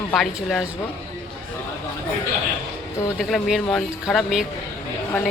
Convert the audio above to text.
বাড়ি চলে আসবো। তো দেখলাম মেয়ের মন খারাপ, মেয়ে মানে।